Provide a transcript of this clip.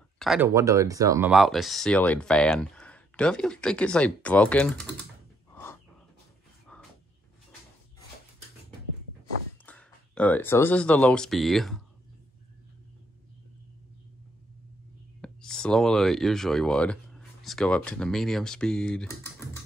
Kind of wondering something about this ceiling fan. Do you think it's like broken? Alright, so this is the low speed. Slower than it usually would. Let's go up to the medium speed.